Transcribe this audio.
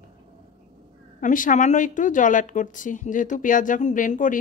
আমি সামান্য একটু জল অ্যাড করছি, যেহেতু পেঁয়াজ যখন ব্লেন্ড করি।